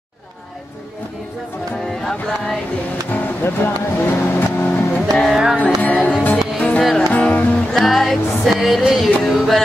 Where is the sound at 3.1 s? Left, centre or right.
Left.